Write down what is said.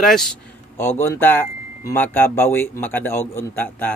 3 og unta makabawi, makadaog unta ta.